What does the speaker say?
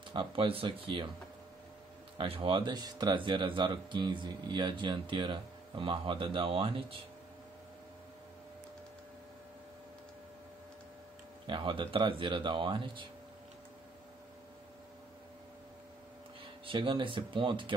Após isso aqui, as rodas traseira aro 15 e a dianteira é uma roda da Hornet. É a roda traseira da Hornet. Chegando nesse ponto, que é